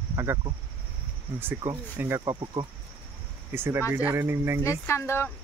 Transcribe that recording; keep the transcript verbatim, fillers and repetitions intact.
Agaku siko enga ko apuko isira video re nim nengi. Nes kando.